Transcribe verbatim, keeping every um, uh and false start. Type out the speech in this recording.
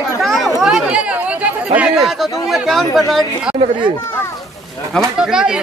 तो तुम क्या उन पर लाइट।